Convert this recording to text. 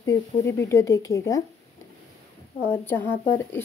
पूरी वीडियो देखिएगा। और जहाँ पर।